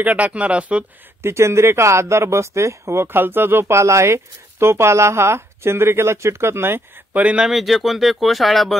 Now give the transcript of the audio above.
टाकणार असतो ती चंद्रिका आधार बसते व खालचा जो पाला आहे तो पाला हा चंद्रिकेला चिटकत नाही. परिणामी जे कोणते कोश आळ्या.